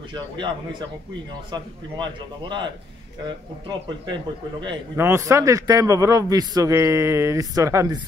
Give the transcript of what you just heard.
Ci auguriamo, noi siamo qui nonostante il 1° maggio a lavorare, purtroppo il tempo è quello che è. Nonostante il tempo, però ho visto che i ristoranti